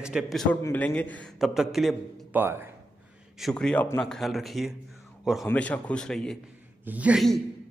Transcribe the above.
Next episode में मिलेंगे, तब तक के लिए बाय। शुक्रिया, अपना ख्याल रखिए और हमेशा खुश रहिए, यही।